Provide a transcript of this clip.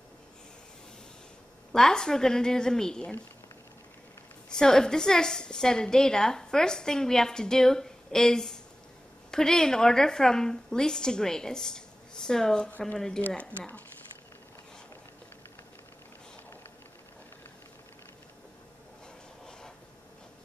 Last, we're going to do the median. So if this is our set of data, first thing we have to do is put it in order from least to greatest. So I'm going to do that now.